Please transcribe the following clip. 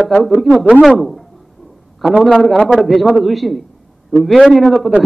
దొరికిన దొంగ నువ్వు. కన్న ముందు అందరూ కనపడ దేశమంతా చూసింది. నువ్వే నేనేదో పెద్ద.